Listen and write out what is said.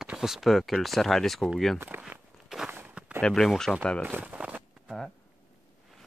På spøkelser her i skogen. Det blir morsomt, det, vet du. Hæ?